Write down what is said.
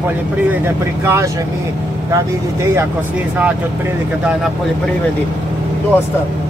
Poljoprivrede prikažem i da vidite, iako svi znate otprilike da je na poljoprivredi dosta.